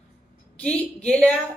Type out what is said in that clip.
की गेल्या.